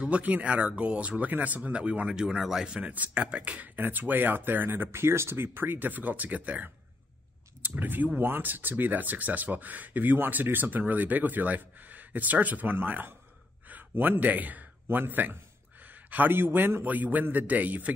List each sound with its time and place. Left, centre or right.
0.0 s a man's voice: right